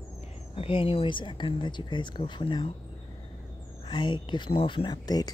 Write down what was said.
Okay, anyways, I'm gonna let you guys go for now. I give more of an update.